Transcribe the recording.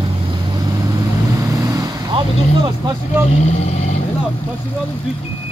Abi dursana, şu taşı bir alayım. Gel abi, taşı bir alayım, düz git.